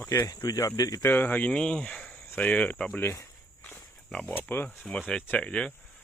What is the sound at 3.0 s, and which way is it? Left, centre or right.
Speech, left.